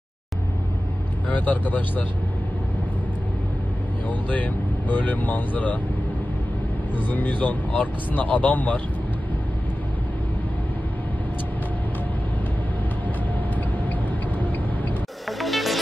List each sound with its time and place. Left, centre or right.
1.3 s speech: left
4.1 s speech: left
7.0 s speech: left
15.2 s music: centre